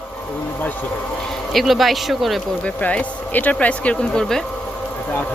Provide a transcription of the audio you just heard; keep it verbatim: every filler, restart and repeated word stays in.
এগুলি বাইশশো টাকা। এগুলো বাইশশো করে পড়বে প্রাইস। এটার প্রাইস কিরকম পড়বে? এটা।